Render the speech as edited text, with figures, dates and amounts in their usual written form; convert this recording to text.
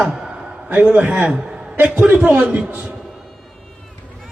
আমি বলবো হ্যাঁ, এক্ষুনি প্রমাণ দিচ্ছি।